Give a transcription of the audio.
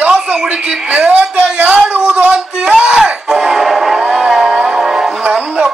ಹುಡುಕಿ ಬೇಟೆಯಾಡುವುದು ಅಂತೀಯೇ? ನನ್ನ.